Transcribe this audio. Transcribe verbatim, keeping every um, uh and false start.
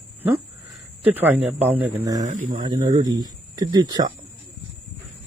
နော်တစ် try နဲ့ပေါင်းတဲ့ဂဏန်းဒီမှာကျွန်တော်တို့ဒီတစ်တစ်ခြောက်။